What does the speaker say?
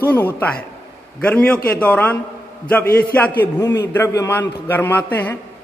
होता है। गर्मियों के दौरान जब एशिया के भूमि द्रव्यमान गर्माते हैं।